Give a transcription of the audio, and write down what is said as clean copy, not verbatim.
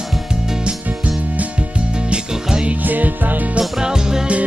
Nie kochajcie tak doprawdy.